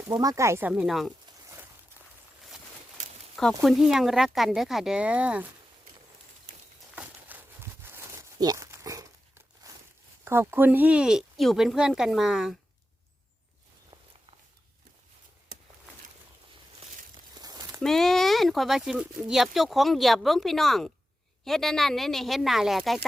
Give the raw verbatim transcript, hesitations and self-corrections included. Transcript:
บ่มาไก่ซ้ำพี่น้อง ขอบคุณที่ยังรักกันเด้อค่ะเด้อ เนี่ย ขอบคุณที่อยู่เป็นเพื่อนกันมา แม่นคอยว่าสิเหยียบเจ้าของเหยียบเบิ่งพี่น้อง เฮ็ดอันนั้นนี่นี่เฮ็ดหน้าแหล่ไก่